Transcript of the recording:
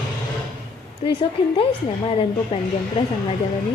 તું શોખીન થઈશ ને મારા ને પપ્પાની જેમ પ્રસંગમાં જવાની.